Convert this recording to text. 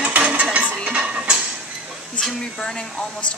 Intensity. He's going to be burning almost